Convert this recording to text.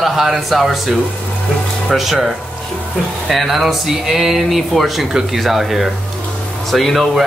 Hot and sour soup, for sure. And I don't see any fortune cookies out here. So you know we're